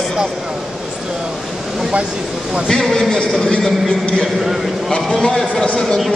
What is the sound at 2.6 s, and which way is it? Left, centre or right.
Speech, centre.